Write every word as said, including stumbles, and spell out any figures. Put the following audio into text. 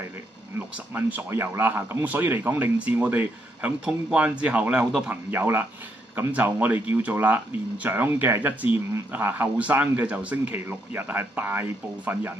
五六十蚊左右啦嚇。咁所以嚟講，令至我哋響通關之後咧，好多朋友啦，咁就我哋叫做啦，年長嘅一至五嚇，後生嘅就星期六日係大部分人。